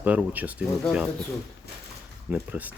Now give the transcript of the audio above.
Перву частину Вода п'яту 500. Не.